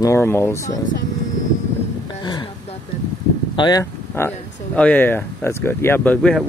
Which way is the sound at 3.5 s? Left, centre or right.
Centre.